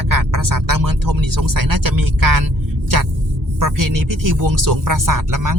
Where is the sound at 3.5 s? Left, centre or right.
Right.